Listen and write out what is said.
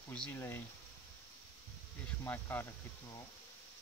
Zilei își mai cară câte o.